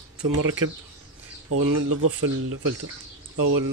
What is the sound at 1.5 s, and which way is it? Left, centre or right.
Speech, right.